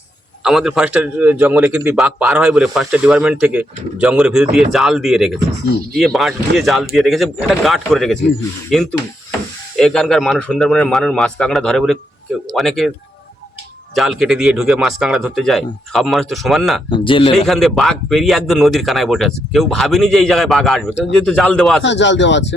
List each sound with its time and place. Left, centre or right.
0.4 s a man's voice: centre
13.9 s a man's voice: centre
16.9 s a man's voice: centre
17.3 s a man's voice: centre
21.8 s speech: left